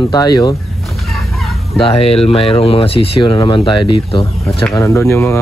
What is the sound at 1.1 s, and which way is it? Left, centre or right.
Fowl, centre.